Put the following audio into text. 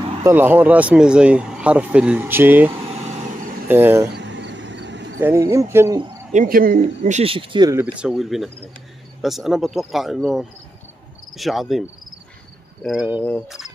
طلع هون رسمة زي حرف ال J. يعني يمكن مش إشي كتير اللي بتسويه البنت هاي، بس أنا بتوقع انه إشي عظيم.